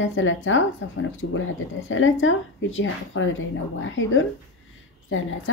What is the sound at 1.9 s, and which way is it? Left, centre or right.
A woman's voice, left.